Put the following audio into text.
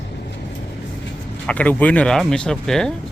అక్కడికి పోయినారా మిశ్రప్కే?